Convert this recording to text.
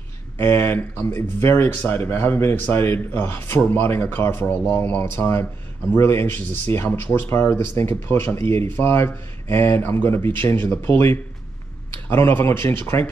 And I'm very excited, man. I haven't been excited for modding a car for a long, long time. I'm really anxious to see how much horsepower this thing could push on E85, and I'm going to be changing the pulley. I don't know if I'm going to change the crank.